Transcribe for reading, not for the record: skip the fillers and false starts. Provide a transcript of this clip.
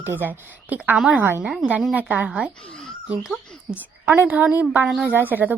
যায়। ঠিক আমার হয় না, জানি না কার হয়, কিন্তু অনেক ধরনেরই বানানো যায়, সেটা তো।